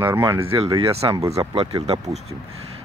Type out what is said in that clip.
Нормально сделали, да я сам бы заплатил, допустим.